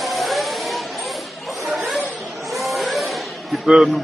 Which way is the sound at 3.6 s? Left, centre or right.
Centre.